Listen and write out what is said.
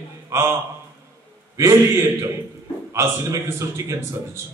ആ വേലിയേറ്റം ആ സിനിമയ്ക്ക് സൃഷ്ടിക്കാൻ സാധിച്ചു.